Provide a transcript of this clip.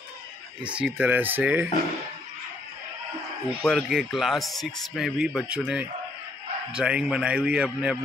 इसी तरह से ऊपर के क्लास 6 में भी बच्चों ने ड्राइंग बनाई हुई है अपने अपने।